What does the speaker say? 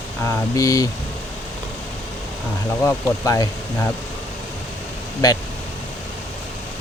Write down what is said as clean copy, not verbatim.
B เราก็กดไปนะครับ แบต